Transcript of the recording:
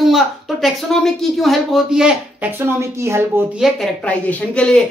दूंगा। तो टैक्सोनॉमिक की क्यों हेल्प होती है? टैक्सोनॉमिक की हेल्प होती है कैरेक्टराइजेशन के लिए।